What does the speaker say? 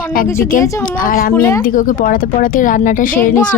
একদিকে, আর আমি একদিকে ওকে পড়াতে পড়াতে রান্নাটা সেরে নিয়েছিলাম।